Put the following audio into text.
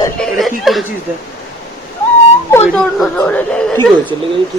এটা কি করেছিস দেখ, প্রচন্ড জোরে লেগেছে। ঠিক হয়েছে, লেগেছে।